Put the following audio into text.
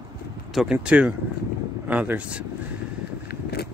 Talking to others.